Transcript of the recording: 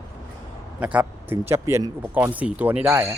นะครับ ถึงจะเปลี่ยนอุปกรณ์ 4 ตัวนี้ได้ฮะ